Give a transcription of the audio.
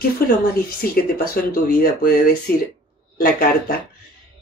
¿Qué fue lo más difícil que te pasó en tu vida? Puede decir la carta.